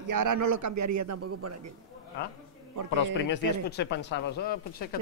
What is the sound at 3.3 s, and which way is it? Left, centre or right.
Speech, left.